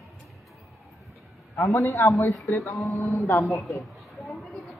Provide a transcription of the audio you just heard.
Amo ning Amoy Street ang damo to.